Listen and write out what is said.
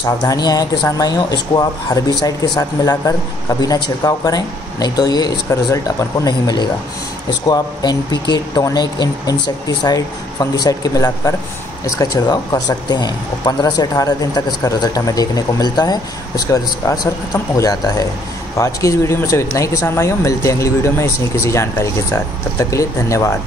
सावधानियां हैं किसान भाइयों, इसको आप हर्बिसाइड के साथ मिलाकर कभी ना छिड़काव करें, नहीं तो ये इसका रिजल्ट अपन को नहीं मिलेगा। इसको आप NPK, tonic, insecticide, fungicide के मिलाकर इसका छिड़काव कर सकते हैं और 15 से 18 दिन तक इसका रिजल्ट हमें देखने को मिलता है। इसके बाद इसका असर ख़त्म हो जाता है। तो आज की इस वीडियो में सिर्फ इतना ही किसान भाइयों, मिलते हैं अगली वीडियो में इसी किसी जानकारी के साथ। तब तक के लिए धन्यवाद।